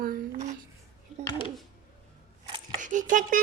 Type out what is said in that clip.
Kekmen.